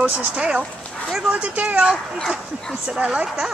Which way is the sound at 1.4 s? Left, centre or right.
Right.